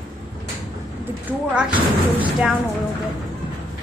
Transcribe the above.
The door actually goes down a little bit.